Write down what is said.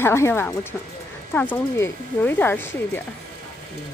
了也完不成，但总比有一点是一点。